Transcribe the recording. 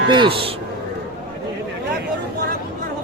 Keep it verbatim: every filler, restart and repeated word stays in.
বিশ।